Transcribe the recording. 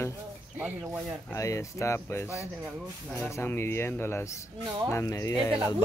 Ahí está, pues. Ahí están midiendo las medidas de las.